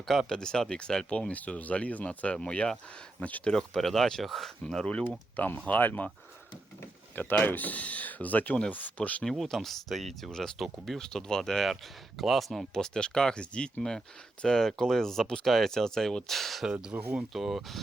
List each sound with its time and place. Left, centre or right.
0.0 s speech: centre
0.3 s speech: centre; by 2.3 s left
2.3 s speech: centre
3.2 s speech: left
3.5 s speech: centre
4.6 s speech: centre
5.6 s speech: left
7.4 s speech: left
9.3 s speech: centre
12.7 s speech: centre
16.9 s speech: right
17.3 s speech: centre